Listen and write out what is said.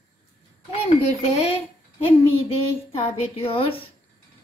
Hem göze hem mideye hitap ediyor.